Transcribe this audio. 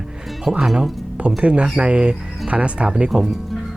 ผมอ่านแล้วผมทึ่งนะในฐานะสถาปนิกผม